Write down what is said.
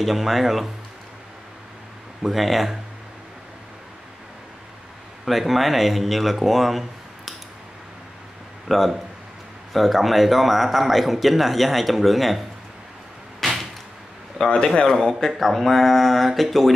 Trong máy ra luôn. 12A. Đây cái máy này hình như là của rồi cọng này có mã 8709 nè, giá 250 ngàn. Rồi tiếp theo là một cái cọng cái chui.